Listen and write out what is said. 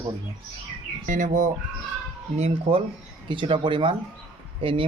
করবে। নিয়ে নেব নিম খোল কিছুটা পরিমাণ। এই নিম।